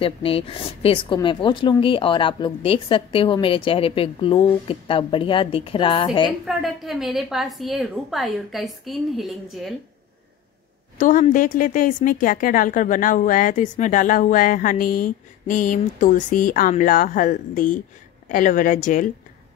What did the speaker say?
अपने फेस को मैं पोंछ लूँगी और आप लोग देख सकते हो मेरे चेहरे पे ग्लो कितना बढ़िया दिख रहा है। सेकेंड प्रोडक्ट है मेरे पास ये रूप आयुर का skin healing jail. तो हम देख लेते हैं इसमें क्या क्या डालकर बना हुआ है। तो इसमें डाला हुआ है हनी, नीम, तुलसी, आंवला, हल्दी, aloe vera gel.